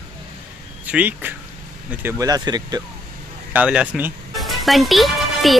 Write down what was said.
श्रीक, मैं बोला करेक्ट. क्या बोला मी? बंटी.